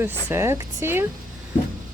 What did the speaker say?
Секції.